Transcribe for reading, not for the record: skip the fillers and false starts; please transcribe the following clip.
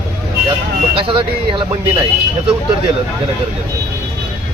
यात मग कशासाठी ह्याला बंदी नाही ह्याचं उत्तर दिलं देणं गरजेचं आहे.